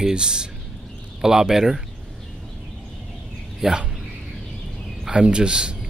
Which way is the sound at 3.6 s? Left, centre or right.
Centre.